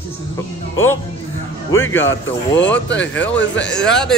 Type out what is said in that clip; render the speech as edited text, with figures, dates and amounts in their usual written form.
Oh, we got the, what the hell is that? That